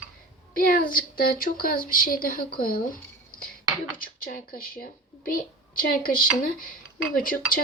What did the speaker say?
Birazcık daha, çok az bir şey daha koyalım. 1,5 çay kaşığı. Bir çay kaşığına 1,5 çay.